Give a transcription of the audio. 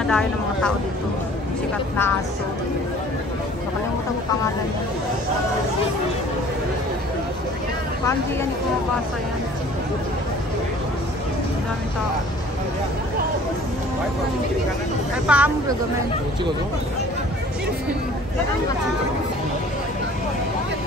Dayo ng mga tao dito. Sikat na aso. Nakalimutan ko pangalan niya. Panji yan, hindi ko mabasa yan. Ang daming tao. Ay, paa mo ba gamen? 찍어줘?